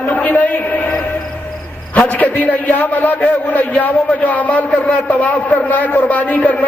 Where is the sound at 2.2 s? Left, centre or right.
Left.